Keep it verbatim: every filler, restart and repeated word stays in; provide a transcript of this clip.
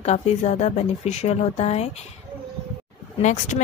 काफ़ी ज़्यादा बेनिफिशियल होता है। नेक्स्ट।